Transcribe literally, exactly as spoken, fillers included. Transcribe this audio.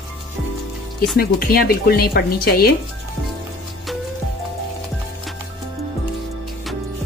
इसमें गुठलियां बिल्कुल नहीं पड़नी चाहिए।